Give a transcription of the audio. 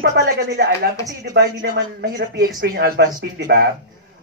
Pa talaga nila alam kasi, 'di ba, hindi naman mahirap i-explain yung alpha spin, 'di ba?